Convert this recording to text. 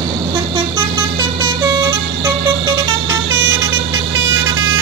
(no speech)